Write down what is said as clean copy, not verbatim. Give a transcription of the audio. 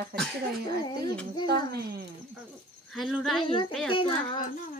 Hais lus rau Ab Yim peb yuav tua.